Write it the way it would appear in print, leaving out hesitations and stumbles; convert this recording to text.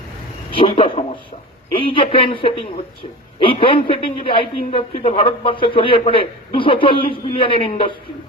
সেইটা সমস্যা। এই যে ট্রেন্ড সেটিং হচ্ছে, এই ট্রেন্ড সেটিং যদি IT ইন্ডাস্ট্রিতে ভারতবর্ষে ছড়িয়ে পড়ে, 240 বিলিয়নের ইন্ডাস্ট্রি।